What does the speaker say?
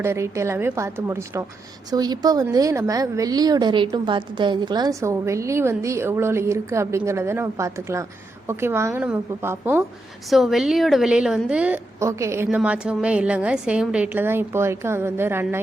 Rate எல்லாமே பார்த்து முடிச்சிட்டோம். ஸோ இப்போ வந்து நம்ம வெள்ளியோட ரேட்டும் பார்த்து தெரிஞ்சுக்கலாம். ஸோ வெள்ளி வந்து எவ்வளோல இருக்குது அப்படிங்கிறத நம்ம பார்த்துக்கலாம். ஓகே, வாங்க நம்ம இப்போ பார்ப்போம். ஸோ வெள்ளியோட விலையில் வந்து ஓகே எந்த மாற்றமுமே இல்லைங்க. சேம் ரேட்டில் தான் இப்போ வரைக்கும் அது வந்து ரன்.